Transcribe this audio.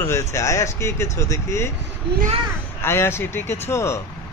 হয়েছে। আয়াস কি এঁকেছো দেখি? না। আয়াস এটা এঁকেছো?